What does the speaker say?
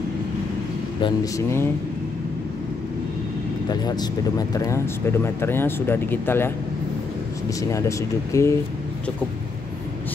Dan di sini kita lihat speedometernya sudah digital ya. Di sini ada Suzuki, cukup.